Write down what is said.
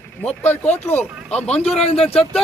30 కోట్లు మంజూరైందని చెప్తే.